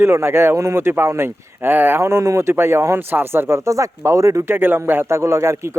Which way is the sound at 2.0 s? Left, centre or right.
Right.